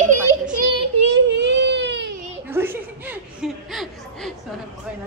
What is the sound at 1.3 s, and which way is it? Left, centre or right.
Baby cry, right.